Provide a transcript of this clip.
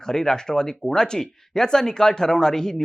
खरी राष्ट्रवादी कोणाची याचा निकाल ठरवणारी ही.